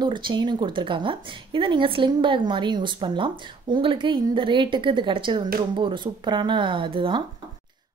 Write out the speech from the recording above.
ஒரு செயினும் கொடுத்துருக்காங்க. இதை நீங்கள் ஸ்லிங் பேக் மாதிரியும் யூஸ் பண்ணலாம். உங்களுக்கு இந்த ரேட்டுக்கு இது கிடச்சது வந்து ரொம்ப ஒரு சூப்பரான இதுதான்.